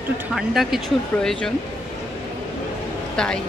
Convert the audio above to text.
একটু ঠান্ডা কিছুর প্রয়োজন, তাই।